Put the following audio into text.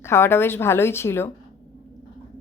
খাওয়াটা বেশ ভালোই ছিল।